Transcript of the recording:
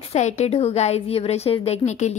Excited हूँ guys ये brushes देखने के लिए।